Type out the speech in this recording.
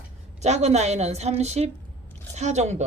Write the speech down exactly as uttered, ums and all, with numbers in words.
작은 아이는 삼십사 정도.